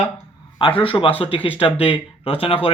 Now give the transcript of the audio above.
1862 খ্রিস্টাব্দে রচনা করেন।